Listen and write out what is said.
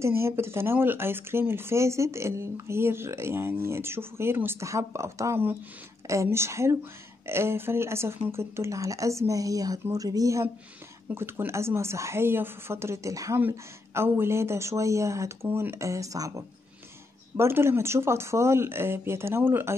ان هي بتتناول الايس كريم الفاسد الغير، يعني تشوفه غير مستحب أو طعمه مش حلو، فللأسف ممكن تدل على أزمة هي هتمر بيها، ممكن تكون أزمة صحية في فترة الحمل أو ولادة شوية هتكون صعبة. برضو لما تشوف أطفال بيتناولوا.